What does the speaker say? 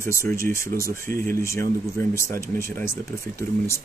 Professor de Filosofia e Religião do Governo do Estado de Minas Gerais e da Prefeitura Municipal.